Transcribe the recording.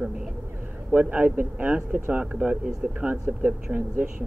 For me. What I've been asked to talk about is the concept of transition.